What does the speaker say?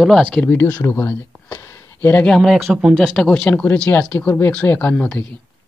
চলো আজকের ভিডিও শুরু করা যাক। এর আগে আমরা 150টা কোশ্চেন করেছি, আজকে করবো 151 থেকে।